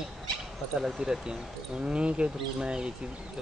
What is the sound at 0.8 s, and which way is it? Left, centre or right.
Speech, centre.